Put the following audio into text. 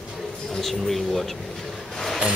and some real wood.